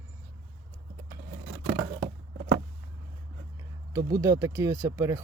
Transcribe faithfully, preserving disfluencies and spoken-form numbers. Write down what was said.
То буде отакий ось переход.